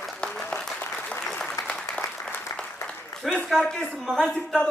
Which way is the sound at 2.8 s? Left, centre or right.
Left.